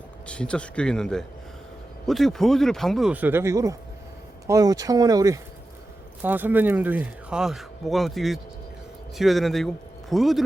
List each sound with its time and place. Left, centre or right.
0.3 s speech: centre